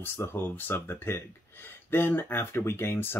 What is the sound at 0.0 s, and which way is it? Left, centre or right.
Speech, left.